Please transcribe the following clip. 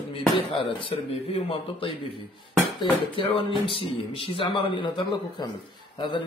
تخدمي به حاله تسربي فيه وما طيبي فيه. الطياب تاعو أنا نمسيه، ماشي زعما راني نهضر لك وكامل. هذا.